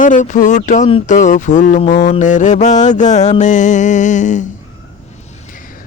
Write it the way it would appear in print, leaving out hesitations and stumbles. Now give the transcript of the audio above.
ফুটন্ত ফুল মনের বাগানে।